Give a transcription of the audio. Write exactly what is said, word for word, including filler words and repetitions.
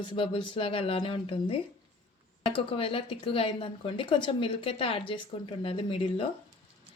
Bubbles లాగా అలానే ఉంటుంది. నాకు ఒకవేళ తిక్కుగా అయిందనుకోండి, కొంచెం మిల్క్ అయితే యాడ్ చేసుకుంటుండాలి మిడిల్లో.